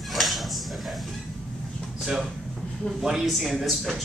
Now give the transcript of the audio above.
Questions? Okay. So, what do you see in this picture?